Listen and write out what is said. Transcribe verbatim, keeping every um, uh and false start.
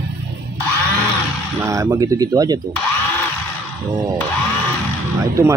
Nah, emang gitu-gitu aja tuh. Oh. Nah, itu.